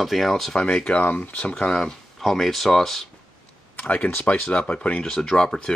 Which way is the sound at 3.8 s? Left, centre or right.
Left.